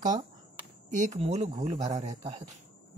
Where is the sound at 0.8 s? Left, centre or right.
Right.